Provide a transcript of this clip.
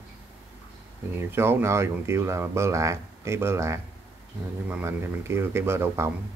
Nhiều số nơi còn kêu là bơ lạc, cây bơ lạc, nhưng mà mình thì mình kêu cây bơ đậu phộng.